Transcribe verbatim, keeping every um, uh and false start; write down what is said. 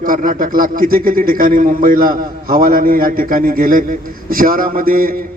कर्नाटकला किती किती ठिकाणी, मुंबईला हवालाने या ठिकाणी गेलेत. शहरामध्ये.